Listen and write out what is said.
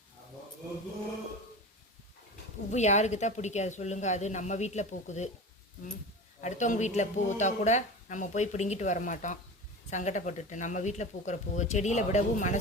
பூவு யாருக்கு தான் பிடிக்காது சொல்லுங்கள்? அது நம்ம வீட்டில் பூக்குது. அடுத்தவங்க வீட்டில் பூ பூத்தா கூட நம்ம போய் பிடுங்கிட்டு வர மாட்டோம் சங்கடப்பட்டுட்டு. நம்ம வீட்டில் பூக்கிற பூவை செடியில் விடவும் மனசு.